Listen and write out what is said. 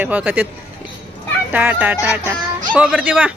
ಹೋಗತಿ. ಟಾಟಾ ಟಾಟಾ, ಹೋಗಿ ಬರ್ತೀವ.